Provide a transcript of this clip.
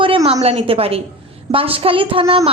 করে মামলা নিতে পারি। বাঁশখালী থানা।